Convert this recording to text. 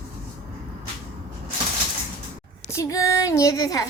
지금 얘들 다.